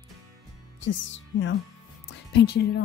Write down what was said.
Just, you know, painted it on.